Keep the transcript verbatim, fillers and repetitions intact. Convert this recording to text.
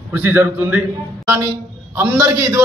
కృషి జరుగుతుంది. కానీ అందరికీ ఇది.